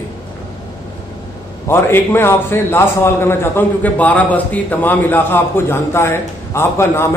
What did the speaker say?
और एक मैं आपसे लास्ट सवाल करना चाहता हूं, क्योंकि बाराबस्ती तमाम इलाका आपको जानता है, आपका नाम।